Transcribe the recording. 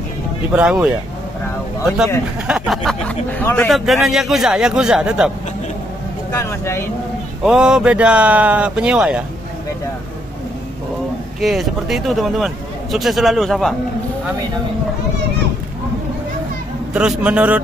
Di perahu ya? Perahu. Tetap tetap dengan Yakuza, Yakuza tetap. Bukan Mas Dain. Oh, beda penyewa ya? Beda. Oke, seperti itu teman-teman. Sukses selalu, Safa. Amin, amin. Terus menurut